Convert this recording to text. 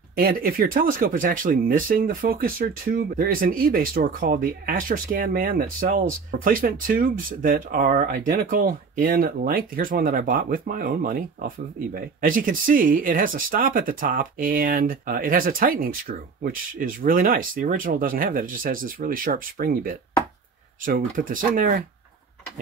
And if your telescope is actually missing the focuser tube, there is an eBay store called the Astroscan Man that sells replacement tubes that are identical in length. Here's one that I bought with my own money off of eBay. As you can see, it has a stop at the top and it has a tightening screw, which is really nice. The original doesn't have that. It just has this really sharp springy bit. So we put this in there.